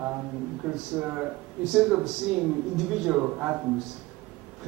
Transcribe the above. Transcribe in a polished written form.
Because instead of seeing individual atoms,